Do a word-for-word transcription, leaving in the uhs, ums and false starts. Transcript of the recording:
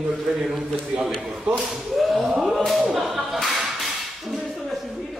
El premio en un festival de cortos. Esto me.